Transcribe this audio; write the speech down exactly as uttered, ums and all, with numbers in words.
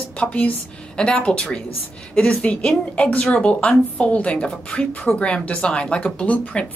Puppies, and apple trees. It is the inexorable unfolding of a pre-programmed design, like a blueprint.